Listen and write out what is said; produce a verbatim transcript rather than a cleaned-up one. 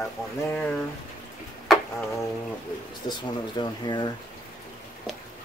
That one there. Uh, it was this one that was down here.